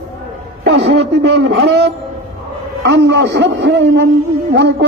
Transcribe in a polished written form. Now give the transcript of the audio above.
পার্শ্ববর্তী দেশ ভারত, আমরা সবসময় মনে করি।